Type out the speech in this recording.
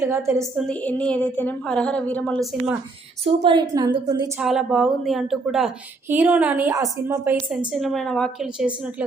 తెలుస్తుంది. ఎన్ని ఏదైతేనేం Harihara Veeramallu cinema super హిట్ని అందుకుంది, చాలా బాగుంది అంటూ కూడా హీరో నాని ఆ సినిమాపై సంచలనమైన వ్యాఖ్యలు చేసినట్లు.